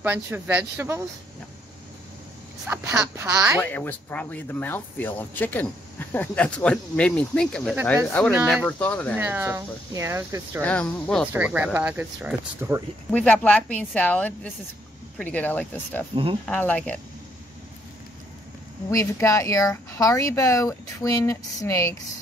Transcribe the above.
Bunch of vegetables? Yeah. It's not pot pie. Well, it was probably the mouthfeel of chicken. That's what made me think of it. I would have never thought of that. No. Yeah, that was a good story. Good story, Grandpa. Good story. Good story. We've got black bean salad. This is pretty good. I like this stuff. Mm-hmm. I like it. We've got your Haribo Twin Snakes.